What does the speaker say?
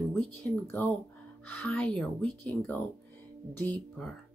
We can go higher. We can go deeper.